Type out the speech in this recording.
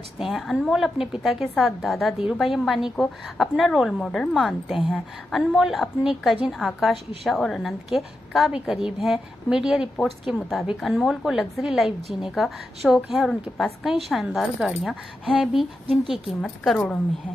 हैं। अनमोल अपने पिता के साथ दादा धीरूभाई अंबानी को अपना रोल मॉडल मानते हैं। अनमोल अपने कजिन आकाश, ईशा और अनंत के काफी करीब हैं। मीडिया रिपोर्ट्स के मुताबिक अनमोल को लग्जरी लाइफ जीने का शौक है और उनके पास कई शानदार गाड़ियां हैं भी, जिनकी कीमत करोड़ों में है।